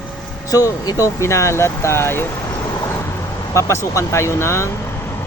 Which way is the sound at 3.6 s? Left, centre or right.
Left.